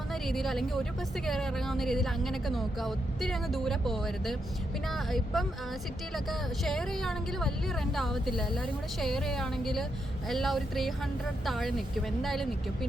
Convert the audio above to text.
രീതിയിൽ, അല്ലെങ്കിൽ ഒരു ബസ് കയറി ഇറങ്ങാവുന്ന രീതിയിൽ അങ്ങനെയൊക്കെ നോക്കുക. ഒത്തിരി അങ്ങ് ദൂരെ പോകരുത്. പിന്നെ ഇപ്പം സിറ്റിയിലൊക്കെ ഷെയർ ചെയ്യുകയാണെങ്കിൽ വലിയ റെന്റ് ആവത്തില്ല. എല്ലാവരും കൂടെ ഷെയർ ചെയ്യുകയാണെങ്കിൽ എല്ലാം ഒരു 300 താഴെ നിൽക്കും, എന്തായാലും നിൽക്കും. പിന്നെ.